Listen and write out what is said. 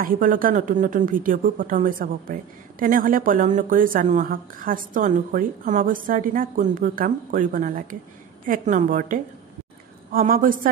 আহিব লগা নতুন নতুন ভিডিঅ'বোৰ প্ৰথমে চাব পাৰে। তেনেহ'লে পলম নকৰি জানো আহক শাস্ত্ৰ অনুসৰি অমাৱস্যাৰ দিনা কোনবোৰ কাম কৰিব নালাগে। 1 নম্বৰতে, অমাৱস্যাৰ।